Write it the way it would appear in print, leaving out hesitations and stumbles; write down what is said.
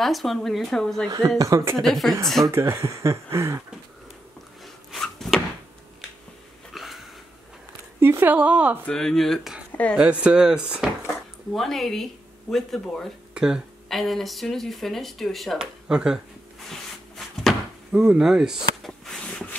Last one when your toe was like this. What's the difference? Okay. You fell off. Dang it. S to S. 180 with the board. Okay. And then as soon as you finish, do a shove it. Okay. Ooh, nice.